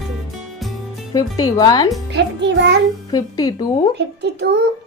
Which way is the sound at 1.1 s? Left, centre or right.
Centre.